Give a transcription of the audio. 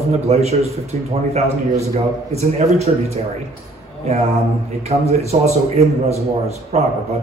From the glaciers 15, 20,000 years ago. It's in every tributary. It's also in the reservoirs proper, but.